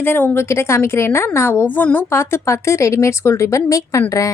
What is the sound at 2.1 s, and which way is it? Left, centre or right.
A woman's voice, left.